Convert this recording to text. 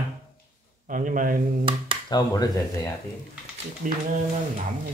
Nhưng mà thôi bộ nó rẻ rẻ tí. Cái pin nó nóng.